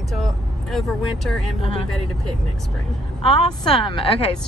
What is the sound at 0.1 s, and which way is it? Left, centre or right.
Speech, centre.